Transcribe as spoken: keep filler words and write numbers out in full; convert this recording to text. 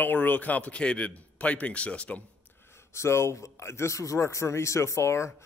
Don't want a real complicated piping system. So this has worked for me so far.